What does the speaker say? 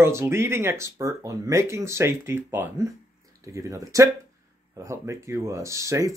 World's leading expert on making safety fun, to give you another tip that'll help make you a safe